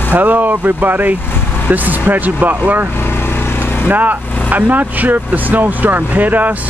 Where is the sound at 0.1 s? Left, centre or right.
Right.